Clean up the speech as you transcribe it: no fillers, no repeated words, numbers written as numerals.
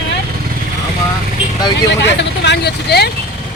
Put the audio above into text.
ஆமா, இந்தா விக்கி உனக்கு. காசை கொடுத்து வாங்கி வச்சுட்டு.